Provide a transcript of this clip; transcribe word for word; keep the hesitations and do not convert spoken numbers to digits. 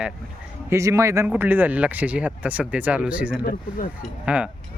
हे जी मैदान कुठली झाली लक्षाची आत्ता सध्या चालू सीझनला? भरपूर झाली. हां.